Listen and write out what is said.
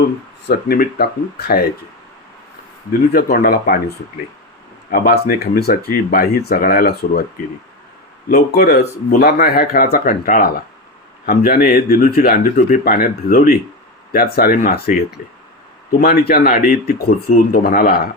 चटणी मीठ टाकून खायचे. दिनूच्या तोंडाला पाणी सुटले. अब्बासने खमिसाची बाही चघळायला सुरुवात केली. लवकरच मुलांना ह्या खेळाचा कंटाळा आला. हमजाने दिनूची गांधी टोपी पाण्यात भिजवली, त्यात सारे मासे घेतले. तुमानीच्या नाडीत ती खोचून तो म्हणाला.